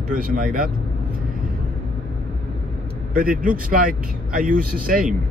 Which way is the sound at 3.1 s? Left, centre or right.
Right.